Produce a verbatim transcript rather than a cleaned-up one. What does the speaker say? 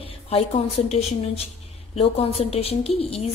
High concentration నుంచి లో కాన్సన్ట్రేషన్కి.